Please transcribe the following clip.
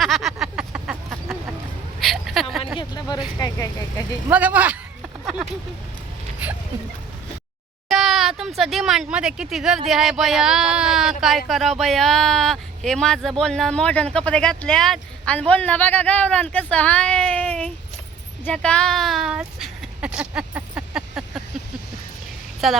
सामान घेतलं बरंच, काय काय काय काय. बघा बघा का तुमचं डिमांड मध्ये किती गर्दी आहे बया. काय करावं बया. हे माझं बोलणं, मॉडर्न कपडे घातल्यात आणि बोलणं बघा गावरान कसं आहे, झकास. चला.